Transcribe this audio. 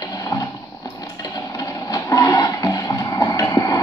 (no speech)